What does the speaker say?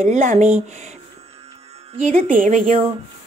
எல்லாமே எது தேவையோ.